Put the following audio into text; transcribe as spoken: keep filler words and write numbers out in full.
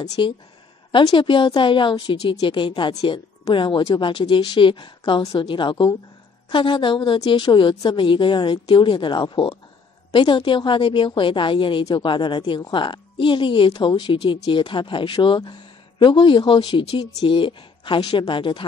清，而且不要再让许俊杰给你打钱，不然我就把这件事告诉你老公，看他能不能接受有这么一个让人丢脸的老婆。没等电话那边回答，叶丽就挂断了电话。叶丽也同许俊杰摊牌说，如果以后许俊杰还是瞒着他。